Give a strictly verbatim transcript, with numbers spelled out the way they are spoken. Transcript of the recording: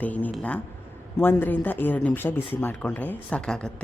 ಏನಿಲ್ಲ, ಒಂದರಿಂದ ಎರಡು ನಿಮಿಷ ಬಿಸಿ ಮಾಡಿಕೊಂಡ್ರೆ ಸಾಕಾಗತ್ತೆ.